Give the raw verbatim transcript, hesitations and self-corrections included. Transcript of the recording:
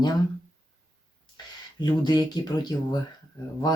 Люди, які проти вас.